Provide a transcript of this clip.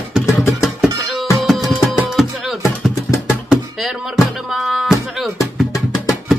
Sacuur, sacuur, reer Marka dhammaan sacuur.